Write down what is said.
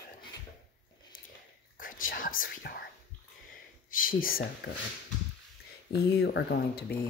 Good job, sweetheart. She's so good. You are going to be